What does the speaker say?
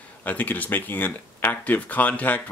I think it is making an active contact.